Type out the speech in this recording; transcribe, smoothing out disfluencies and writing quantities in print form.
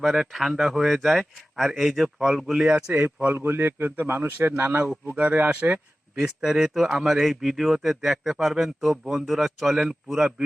একেবারে ঠান্ডা হয়ে যায়। আর এই যে ফলগুলি আছে, এই ফলগুলি কিন্তু মানুষের নানা উপকারে আসে। বিস্তারিত আমার এই ভিডিওতে দেখতে পারবেন। তো বন্ধুরা, চলেন পুরা।